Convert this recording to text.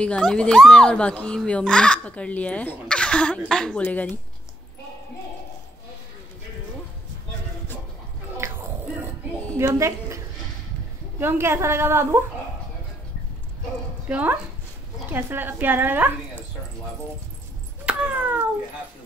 गाने भी देख रहे हैं और बाकी व्योम ने पकड़ लिया है, तो बोलेगा नहीं। व्योम देख, व्योम कैसा लगा बाबू? व्योम कैसा लगा? प्यारा लगा?